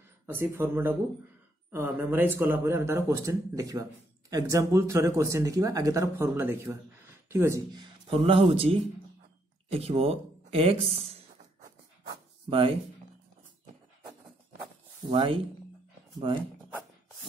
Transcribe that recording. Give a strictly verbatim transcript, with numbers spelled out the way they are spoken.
ଆଉ ସେଇ ଫର୍ମୁଲାଟାକୁ ମେମୋରାଇଜ କଲା ପରେ ଆମେ ତାର କ୍ୱେଶ୍ଚନ୍ ଦେଖିବା। ଏକ୍ଜାମ୍ପଲ ଥ୍ରୋରେ କ୍ୱେଶ୍ଚନ୍ ଦେଖିବା, ଆଗେ ତାର ଫର୍ମୁଲା ଦେଖିବା। ଠିକ ଅଛି, ଫର୍ମୁଲା ହେଉଛି ଦେଖିବ X by Y by.